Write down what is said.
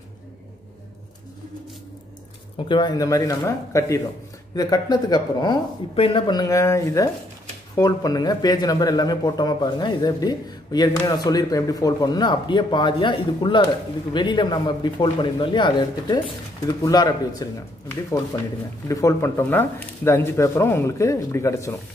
ஓகேவா? இந்த மாதிரி நம்ம கட்டிடுறோம். இதை கட்டினதுக்கு அப்புறம் இப்போ என்ன பண்ணுங்க, இதை ஃபோல்ட் பண்ணுங்க. பேஜ் நம்பர் எல்லாமே போட்டோமா பாருங்க. இதை எப்படி ஏற்கனவே நான் சொல்லியிருப்பேன் எப்படி ஃபோல்ட் பண்ணணும்னு. அப்படியே பாதியாக இதுக்குள்ளார, இதுக்கு வெளியில நம்ம எப்படி ஃபோல்ட் பண்ணியிருந்தோம் இல்லையா, அதை எடுத்துட்டு இதுக்குள்ளார அப்படி வச்சிருங்க. இப்படி ஃபோல்ட் பண்ணிடுங்க. இப்படி ஃபோல்ட் பண்ணிட்டோம்னா இந்த 5 பேப்பரும் உங்களுக்கு இப்படி கிடச்சிரும்.